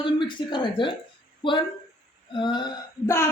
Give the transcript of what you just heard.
अजून मिक्स करायचं, पण 10.